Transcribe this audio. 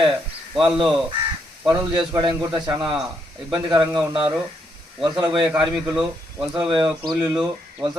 వాళ్ళు పనులు చేసుకోవడానికి కూడా చాలా ఇబ్బందికరంగా ఉన్నారు. వలసలు పోయే కార్మికులు, వలసలు పోయే కూలీలు, వలస.